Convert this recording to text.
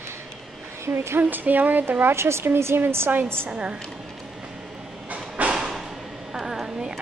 Here we come to the owner at the Rochester Museum and Science Center.